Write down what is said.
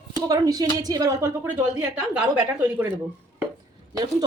উপকরণ মিশিয়ে নিয়েছি। এবার অল্প অল্প করে জল দিয়ে একটা গাঢ় ব্যাটার তৈরি করে নেবো। যেরকম।